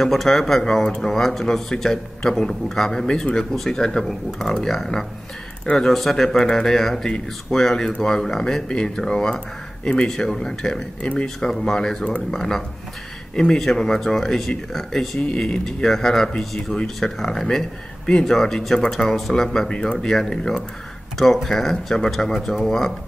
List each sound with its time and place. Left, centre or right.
0.0 s a man's voice: centre
11.0 s speech: left
11.6 s a man's voice: centre
15.2 s speech: left
15.6 s a man's voice: centre
19.7 s a man's voice: centre